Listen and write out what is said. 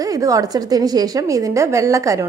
ഇത് ഉടച്ചെടുത്തതിന് ശേഷം ഇതിന്റെ വെള്ളക്കരു.